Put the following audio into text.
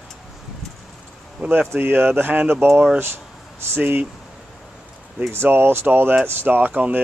We left the handlebars, seat, the exhaust, all that stock on